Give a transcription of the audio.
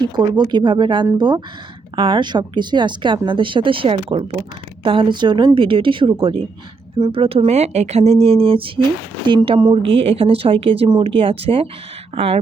করব, কিভাবে রানবো আর সব কিছুই আজকে আপনাদের সাথে শেয়ার করব। তাহলে চলুন ভিডিওটি শুরু করি। আমি প্রথমে এখানে নিয়ে নিয়েছি 3টা মুরগি, এখানে 6 কেজি মুরগি আছে। আর